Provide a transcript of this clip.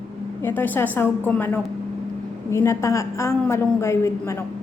Ito isasahog ko manok. Ginataang malunggay with manok.